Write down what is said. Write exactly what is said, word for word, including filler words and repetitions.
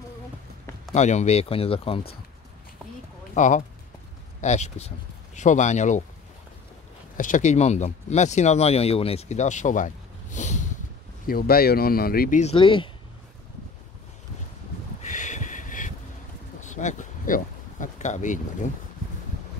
Nagyon vékony ez a kanca. Vékony? Aha. Esküszöm. Sovány a ló. Ezt csak így mondom. Messzin az nagyon jól néz ki, de az sovány. Jó, bejön onnan ribizli. Ezt meg, jó, hát kábé. Így vagyunk.